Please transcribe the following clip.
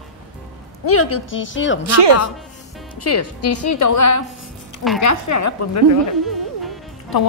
呢個叫自私龍蝦包。Cheers！自私到咧，唔記得 share 一半俾佢食。同我。